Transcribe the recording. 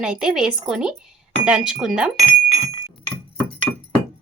అయితే వేసుకొని దంచుకుందాం.